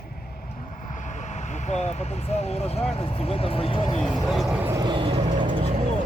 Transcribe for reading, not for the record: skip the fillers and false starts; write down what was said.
Ну, по потенциалу урожайности в этом районе, да и в принципе, почему?